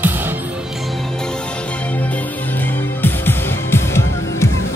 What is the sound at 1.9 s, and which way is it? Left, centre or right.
Music, left.